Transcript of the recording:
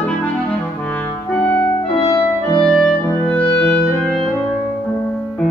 (no speech)